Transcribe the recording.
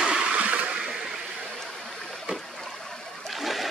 (no speech)